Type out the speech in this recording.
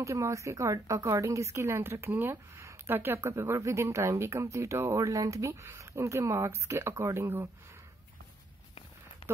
इनके मार्क्स के अकॉर्डिंग इसकी लेंथ रखनी है ताकि आपका paper with in time भी कंप्लीट हो और लेंथ भी इनके मार्क्स के अकॉर्डिंग हो। तो।